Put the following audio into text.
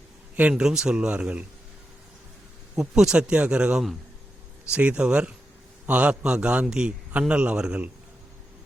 என்றும் சொல்வார்கள். உப்பு சத்தியாகிரகம் செய்தவர் மகாத்மா காந்தி அண்ணல் அவர்கள்.